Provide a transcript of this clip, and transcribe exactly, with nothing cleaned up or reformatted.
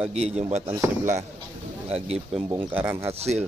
Lagi jembatan sebelah, lagi pembongkaran hasil.